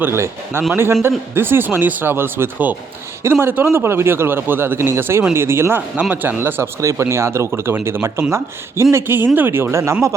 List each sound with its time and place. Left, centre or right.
0.0 s speech: right